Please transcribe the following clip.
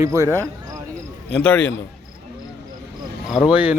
అయిపోయిరా? ఎంత అడిగిండ్రు? 68.